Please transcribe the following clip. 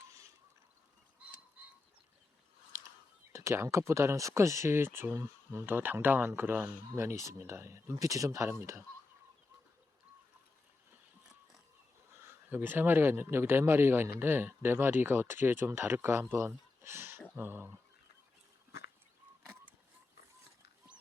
특히 암컷보다는 수컷이 좀 더 당당한 그런 면이 있습니다. 눈빛이 좀 다릅니다. 여기 세 마리가 있는, 여기 네 마리가 있는데 네 마리가 어떻게 좀 다를까 한번.